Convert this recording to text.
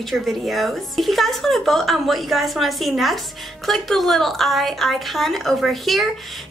Future videos. If you guys want to vote on what you guys want to see next, click the little eye icon over here.